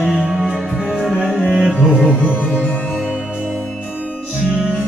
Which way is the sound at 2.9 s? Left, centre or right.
Centre.